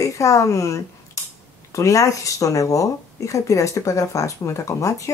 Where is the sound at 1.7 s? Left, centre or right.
Left.